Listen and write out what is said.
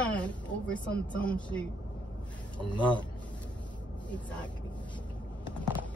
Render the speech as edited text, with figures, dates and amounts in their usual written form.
Over some dumb shit. I'm not. Exactly.